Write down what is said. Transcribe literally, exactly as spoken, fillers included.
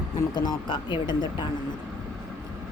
നമുക്ക് നോക്കാം എവിടം തൊട്ടാണെന്ന്.